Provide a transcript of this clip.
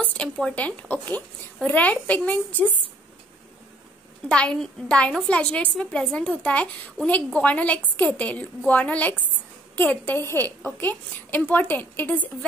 Most important. Okay, red pigment जिस dinoflagellates में present होता है उन्हें ग्वानोलेक्स कहते हैं, ग्वानोलेक्स कहते हैं। Okay, important, it is.